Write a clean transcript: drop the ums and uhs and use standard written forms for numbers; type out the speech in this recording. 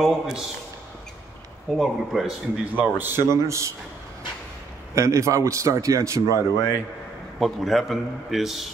Oil is all over the place in these lower cylinders. And if I would start the engine right away, what would happen is